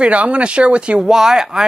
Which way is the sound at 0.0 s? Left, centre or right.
Right.